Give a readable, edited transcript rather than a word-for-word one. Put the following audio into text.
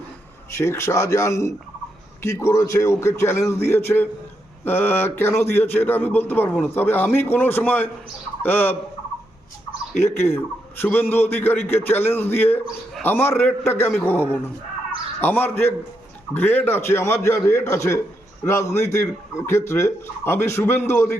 শেখ শাহজাহান কি করেছে, ওকে চ্যালেঞ্জ দিয়েছে, কেন দিয়েছে এটা আমি বলতে পারবো না। তবে আমি কোনো সময় একে শুভেন্দু অধিকারীকে চ্যালেঞ্জ দিয়ে আমার রেটটাকে আমি কমাবো না। আমার যে গ্রেড আছে, আমার যা রেট আছে রাজনীতির ক্ষেত্রে, আমি শুভেন্দু অধিকারী।